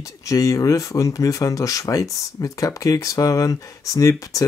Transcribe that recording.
J. Riff und Milfhunter Schweiz mit Cupcakes-Fahrern Snip,